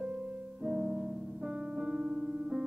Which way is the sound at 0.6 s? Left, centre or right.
Centre.